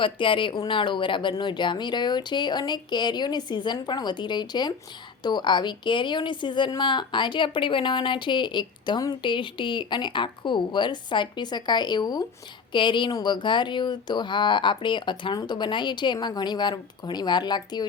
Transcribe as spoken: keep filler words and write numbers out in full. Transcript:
અત્યારે ઉનાળો બરાબરનો જામી રહ્યો છે અને કેરીઓની સિઝન પણ વધી રહી છે. તો આવી કેરીઓની સિઝનમાં આજે આપણે બનાવવાના છે એકદમ ટેસ્ટી અને આખું વર્ષ સાચવી શકાય એવું કેરીનું વઘાર્યું. તો હા, આપણે અથાણું તો બનાવીએ છીએ, એમાં ઘણી વાર ઘણી વાર લાગતી હોય.